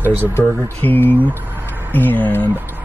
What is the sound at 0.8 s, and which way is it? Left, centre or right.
Speech, left.